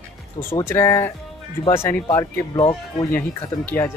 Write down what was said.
तो सोच रहे हैं जुब्बा सहनी पार्क के ब्लॉग को यहीं ख़त्म किया जाए।